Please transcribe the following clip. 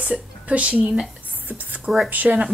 Pusheen subscription